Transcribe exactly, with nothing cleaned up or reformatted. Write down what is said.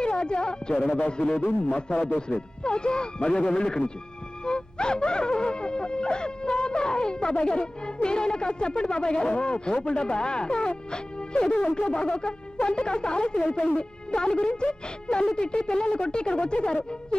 రాజా. చరణదాసు లేదు, మసాలా దోశ లేదు. రాజా, మర్యాద వెళ్ళి ఇక్కడి నుంచి. బాబాయ్, బాబాయ్ గారు మీరైనా కాస్త చెప్పండి బాబాయ్ గారు. పోపుల డబ్బా. ఏదో ఒంట్లో బాగోక వంట కాస్త ఆలస్యం అయిపోయింది. దాని గురించి నన్ను తిట్టి పిల్లల్ని కొట్టి ఇక్కడికి వచ్చేశారు.